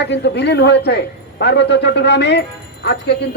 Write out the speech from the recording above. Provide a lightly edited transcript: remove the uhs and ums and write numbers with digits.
কিন্তু বিলীন হয়েছে পার্বত্য চট্টগ্রামে। আজকে কিন্তু।